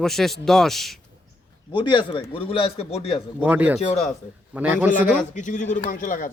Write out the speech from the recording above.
সর্বশেষ 10। বডি আছে ভাই, গরুগুলো আজকে বডি আছে, Body আছে। চেওড়া আছে, মাংস মানে এখন লাগা আছে, কিছু কিছু গরু মাংস লাগা আছে।